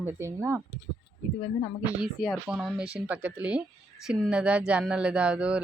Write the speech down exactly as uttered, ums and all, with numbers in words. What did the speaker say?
பார்த்தீங்களா? இது வந்து நமக்கு ஈஸியாக இருக்கும். நம்ம மிஷின் பக்கத்துலேயே சின்னதாக ஜன்னல் ஏதாவது.